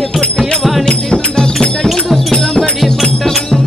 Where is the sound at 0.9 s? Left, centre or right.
Left.